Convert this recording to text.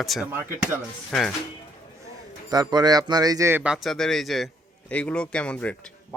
আচ্ছা। Market challenge. হ্যাঁ, তারপরে আপনার এই যে বাচ্চাদের এই যে এইগুলো কেমন রেট?